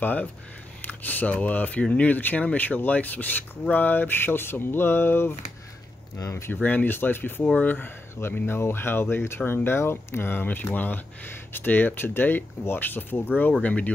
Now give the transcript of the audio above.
So if you're new to the channel, make sure to like, subscribe, show some love. If you've ran these lights before, let me know how they turned out. If you want to stay up to date, watch the full grow. We're going to be